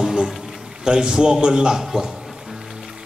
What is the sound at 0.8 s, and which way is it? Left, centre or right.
A man's voice, right.